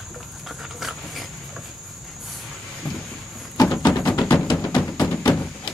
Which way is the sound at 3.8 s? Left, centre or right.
Left.